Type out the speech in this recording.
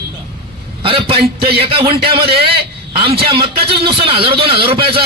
अरे एका गुंठ्यामध्ये आमच्या मक्काचंच नुकसान 1000-2000 रुपयाचं.